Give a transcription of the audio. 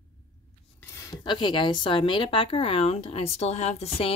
Okay guys, so I made it back around. I still have the same